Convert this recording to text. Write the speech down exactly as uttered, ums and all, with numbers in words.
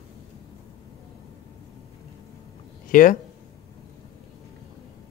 Here.